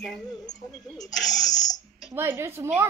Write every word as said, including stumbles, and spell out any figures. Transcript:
Wait, there's more.